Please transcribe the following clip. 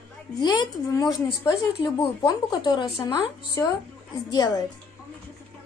Для этого можно использовать любую помпу, которая сама все сделает.